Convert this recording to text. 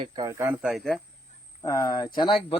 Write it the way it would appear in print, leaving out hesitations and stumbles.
ಕಾಣ್ತಾ ಇದೆ. ಚೆನ್ನಾಗಿ.